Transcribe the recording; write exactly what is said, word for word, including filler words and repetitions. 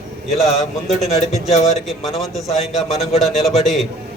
ఇలా ముందుండి నడిపించే వారికి మనవంతు సాయంగా మనం కూడా నిలబడి.